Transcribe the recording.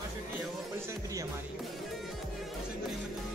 City है वो pollution free है हमारी। पोल्यूशन फ्री मतलब।